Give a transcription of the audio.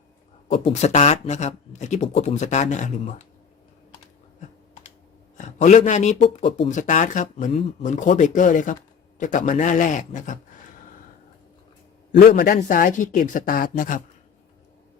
กดปุ่ม start นะครับเมื่อกี้ผมกดปุ่ม start นะลืมบอก พอเลือกหน้านี้ปุ๊บกดปุ่ม start ครับเหมือน Code Breaker เลยครับ จะกลับมาหน้าแรกนะครับ เลือกมาด้านซ้ายที่ game start นะครับ